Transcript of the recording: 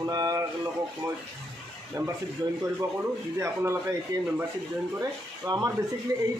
আপোনালোকক মই membership join কৰিব ক'লোঁ। যদি আপোনালোকে এতিয়াই মেম্বাৰশ্বিপ জইন কৰে, তো আমাৰ বেচিকেলি এই।